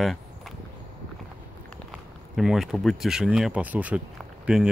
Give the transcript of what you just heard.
Ты можешь побыть в тишине, послушать пение.